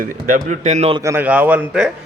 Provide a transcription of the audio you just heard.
W10 వాళ్ళకన్నా కావాలంటే.